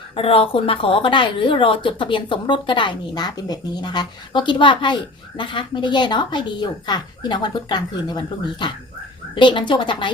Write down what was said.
รอคนมาขอก็ได้ หรือรอจดทะเบียนสมรสก็ได้นี่นะ เป็นแบบนี้นะคะ ก็คิดว่าไพ่นะคะ ไม่ได้แย่เนาะไพ่ดีอยู่ค่ะพี่น้องวันพุธกลางคืนในวันพรุ่งนี้ค่ะ เลขนำโชคมาจากไหน